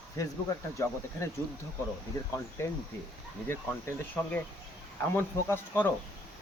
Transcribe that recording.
Facebook একটা জগৎ, এখানে যুদ্ধ করো নিজের কন্টেন্ট দিয়ে, নিজের কন্টেন্টের সঙ্গে এমন ফোকাস করো।